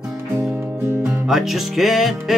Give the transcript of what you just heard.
I just can't